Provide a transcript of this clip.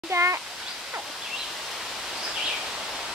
That.